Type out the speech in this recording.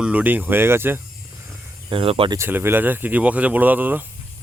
Loading হয়ে গেছে। এখানে তো পার্টির ছেলে পেলে আছে। কী কী বক্স আছে বলে দাও তো দাদা।